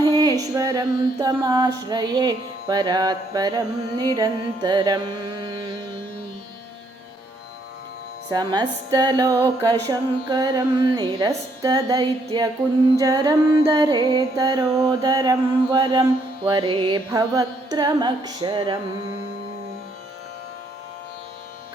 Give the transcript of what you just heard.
ಮಹೇಶ್ವರಂ ತಮಾಶ್ರಯೇ ಪರಾತ್ಪರಂ ನಿರಂತರಂ. ಸಮಸ್ತಲೋಕಶಂಕರಂ ನಿರಸ್ತದೈತ್ಯಕುಂಜರಂ ದರೇತರೋದರಂ ವರಂ ವರೇ ಭವಕ್ತ್ರಮಕ್ಷರಂ.